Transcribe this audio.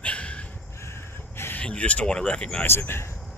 And you just don't want to recognize it.